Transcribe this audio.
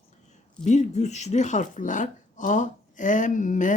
Bir güçlü harfler A, E, M.